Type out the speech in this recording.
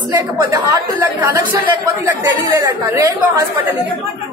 లేకపోతే heart connection లేకపోతే ఇలా తెలియలేదంట. రెయిన్బో హాస్పిటల్ ఇది.